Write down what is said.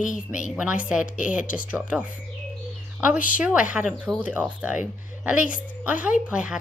Me when I said it had just dropped off. I was sure I hadn't pulled it off though. At least, I hope I hadn't.